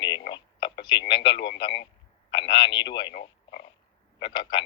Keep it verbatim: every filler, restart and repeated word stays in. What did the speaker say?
เองเนาะสรรพสิ่งนั้นก็รวมทั้งขันธ์ห้านี้ด้วยเนาะ แล้วก็ขันธ์